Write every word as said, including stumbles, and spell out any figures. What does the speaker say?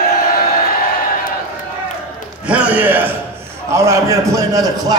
Hell yeah. All right, we're gonna play another classic.